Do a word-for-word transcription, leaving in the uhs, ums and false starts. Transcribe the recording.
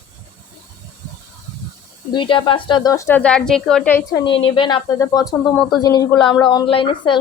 দুইটা, পাঁচটা, দশটা, যার যে কয়টা ইচ্ছা নিয়ে নেবেন। আপনাদের পছন্দ মতো জিনিসগুলো আমরা অনলাইনে সেল।